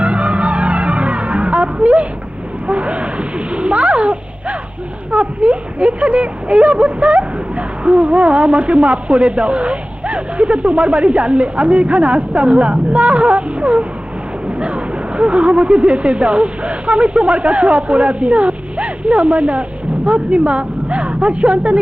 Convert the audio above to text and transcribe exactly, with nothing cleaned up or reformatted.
আপনি মা, আপনি এখানে এই অবস্থায়? আমাকে মাফ করে দাও, এটা তোমার বাড়ি জানলে আমি এখানে আসতাম না। মা, আমাকে যেতে দাও, আমি তোমার কাছে অপরাধী। না না মা না, আপনি মা আর সন্তানের।